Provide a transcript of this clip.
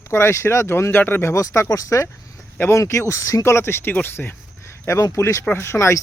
করাইশিরা জঞ্জাটের ব্যবস্থা করছে এবং কি উচ্ছৃঙ্খলা সৃষ্টি করছে এবং পুলিশ প্রশাসন।